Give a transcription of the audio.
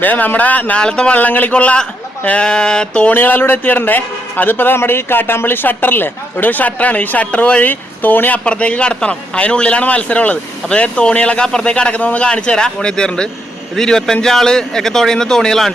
നമ്മുടെ നാളത്തെ വള്ളംകളിക്കുള്ള തോണികളിലൂടെ എത്തിയിട്ടുണ്ടേ. അതിപ്പോ നമ്മുടെ ഈ കാട്ടാമ്പള്ളി ഷട്ടറില്ലേ, ഇവിടെ ഒരു ഷട്ടറാണ്. ഈ ഷട്ടർ വഴി തോണി അപ്പുറത്തേക്ക് കടത്തണം. അതിനുള്ളിലാണ് മത്സരമുള്ളത്. അപ്പൊ തോണികളൊക്കെ അപ്പുറത്തേക്ക് കടക്കുന്നതെന്ന് കാണിച്ചു തരാം. തോണി എത്തിയിട്ടുണ്ട്. ഇത് 25 ആള് ഒക്കെ തുഴയുന്ന തോണികളാണ്.